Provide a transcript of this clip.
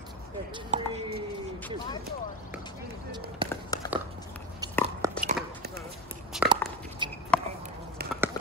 Okay, 3, 2. 5-4.